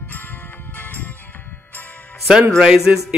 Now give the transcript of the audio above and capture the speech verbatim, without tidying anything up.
Sun rises.